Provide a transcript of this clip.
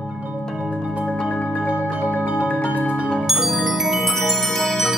(no speech)